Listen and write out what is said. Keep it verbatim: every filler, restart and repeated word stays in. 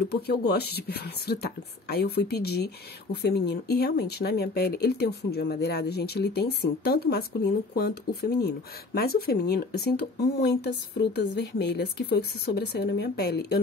Porque eu gosto de perfumes frutados. Aí eu fui pedir o feminino e realmente na minha pele ele tem um fundinho amadeirado, gente, ele tem sim, tanto o masculino quanto o feminino. Mas o feminino, eu sinto muitas frutas vermelhas, que foi o que se sobressaiu na minha pele. Eu